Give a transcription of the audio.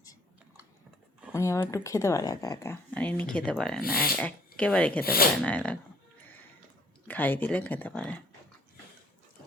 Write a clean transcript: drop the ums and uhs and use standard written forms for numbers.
উনি আবার একটু খেতে পারে একা একা, আর ইনি খেতে পারে না, একেবারে খেতে পারে না। দেখো, খাইয়ে দিলে খেতে পারে।